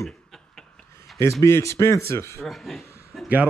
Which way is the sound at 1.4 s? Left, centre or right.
Left.